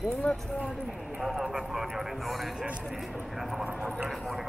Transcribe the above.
広報活動による条例整備に皆様のご協力をお願い。